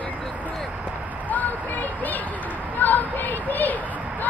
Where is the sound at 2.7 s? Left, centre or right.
Left.